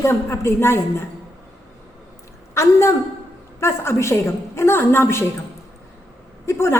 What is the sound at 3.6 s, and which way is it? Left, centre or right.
A woman's voice, left.